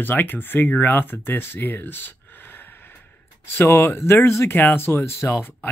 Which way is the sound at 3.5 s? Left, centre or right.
Left.